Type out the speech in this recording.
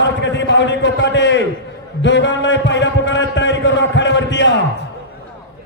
महाराष्ट्र माऊली कोकाटे दोघांनाही पहिल्या पुकारात तयारी करून आखाड्यावरती या.